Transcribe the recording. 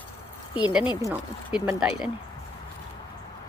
ปีนได้นี่พี่น้อง ปีนบันไดได้นี่